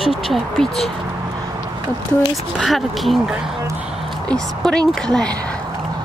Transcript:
Przyczepić. A tu jest parking i sprinkler.